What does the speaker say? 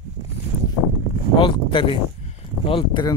Altari.